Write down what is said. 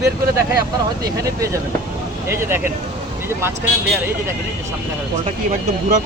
বের করে দেখাই, আপনারা হয়তো এখানে পেয়ে যাবেন। এই যে দেখেন, এই যে মাঝখানের লেয়ার, এই যে দেখেন, এই যে সামনে দেখা যাচ্ছে। পরোটা কি একদম গুঁড়া?